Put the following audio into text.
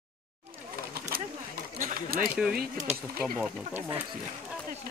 Но если вы видите то, что свободно, то можете ехать.